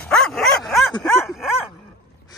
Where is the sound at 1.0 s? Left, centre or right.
Centre.